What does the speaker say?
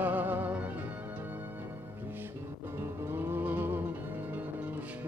בלי שום.